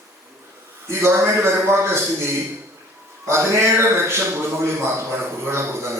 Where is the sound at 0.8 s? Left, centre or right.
Right.